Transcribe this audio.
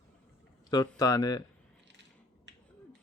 4 tane.